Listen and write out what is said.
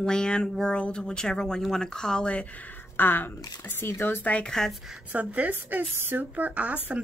Land, world, whichever one you want to call it. See those die cuts. So this is super awesome.